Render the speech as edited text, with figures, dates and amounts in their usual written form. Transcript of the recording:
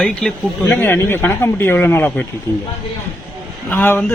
பைக்லேயே கூப்பிட்டு இல்லைங்க, நீங்கள் கணக்கம்பட்டி எவ்வளோ நாளாக போயிட்டு இருக்கீங்க? நான் வந்து.